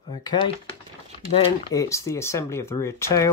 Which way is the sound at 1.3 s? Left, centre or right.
Centre.